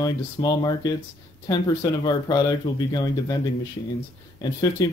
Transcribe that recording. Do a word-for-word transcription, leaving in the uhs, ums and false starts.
Going to small markets, ten percent of our product will be going to vending machines, and fifteen